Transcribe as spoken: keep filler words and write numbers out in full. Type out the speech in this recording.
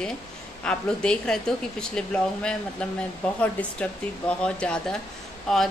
आप लोग देख रहे थे कि पिछले ब्लॉग में मतलब मैं बहुत डिस्टर्ब थी, बहुत ज़्यादा। और।